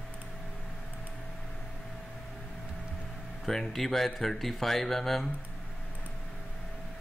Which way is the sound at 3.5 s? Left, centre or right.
Centre.